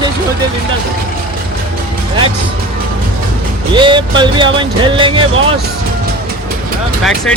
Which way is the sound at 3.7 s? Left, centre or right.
Centre.